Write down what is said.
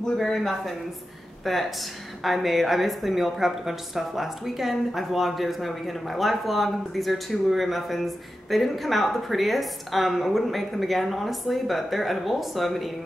Blueberry muffins that I made. I basically meal prepped a bunch of stuff last weekend. I vlogged it, was my weekend of my life vlog. These are two blueberry muffins. They didn't come out the prettiest. I wouldn't make them again, honestly, but they're edible, so I've been eating